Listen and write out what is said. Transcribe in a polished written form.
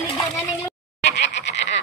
Baligya na ning.